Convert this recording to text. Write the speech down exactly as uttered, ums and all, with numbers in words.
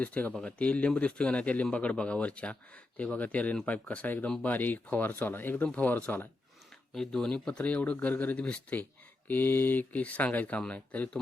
दिसते का बघा, ते लिंब दिसतोय का नाही, त्या लिंबाकडे बघा वरच्या. ते बघा, ते रेन पाईप कसा एकदम बारीक फवार चालू आहे, एकदम फवार चालू आहे. म्हणजे दोन्ही पत्रे एवढं गरगरीत भिजते की की सांगायचं काम नाही तरी.